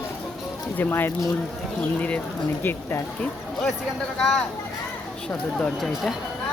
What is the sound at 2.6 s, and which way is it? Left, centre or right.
Speech, left.